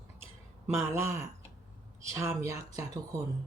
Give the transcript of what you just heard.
มาล่า ชามยักษ์จ้ะทุกคน